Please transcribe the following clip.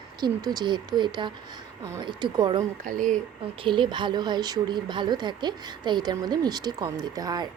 কিন্তু যেহেতু এটা একটু গরমকালে খেলে ভালো হয়, শরীর ভালো থাকে, তাই এটার মধ্যে মিষ্টি কম দিতে হয়। আর